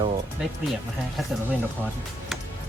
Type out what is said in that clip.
ได้เปรียบนะฮะ ถ้าเกิดว่าเป็นคอร์ส